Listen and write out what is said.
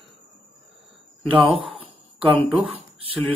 Now come to solution.